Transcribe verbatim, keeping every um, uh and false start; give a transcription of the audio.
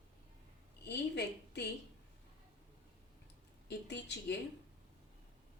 ಈ ವ್ಯಕ್ತಿ ಇತ್ತೀಚೆಗೆ.